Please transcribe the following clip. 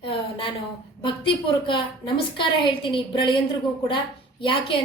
ನಾನು ಭಕ್ತಿಪೂರ್ವಕ ನಮಸ್ಕಾರ ಹೇಳ್ತೀನಿ ಇಬ್ಬರಳಿಯಂದ್ರಿಗೂ ಕೂಡ. ಯಾಕೆ?